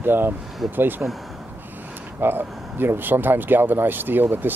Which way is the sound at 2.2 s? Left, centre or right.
Right.